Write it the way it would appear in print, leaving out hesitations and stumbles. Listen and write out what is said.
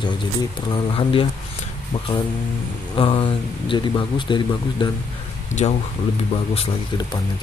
Jadi perlahan-lahan dia bakalan jadi bagus, dari bagus dan jauh lebih bagus lagi ke depannya.